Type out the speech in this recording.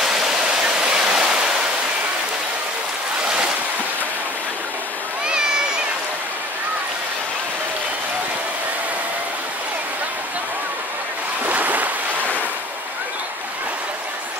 (no speech)